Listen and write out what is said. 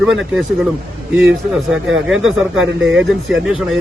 മുഴുവൻ കേസുകളും ഈ കേന്ദ്ര സർക്കാരിന്റെ ഏജൻസി, അന്വേഷണ.